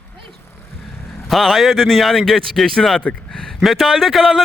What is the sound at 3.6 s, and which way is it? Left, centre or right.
Speech, centre.